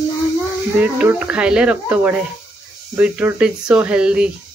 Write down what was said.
Beetroot ଖାଇଲେ ରକ୍ତ ବଢ଼େ। Beetroot is so healthy.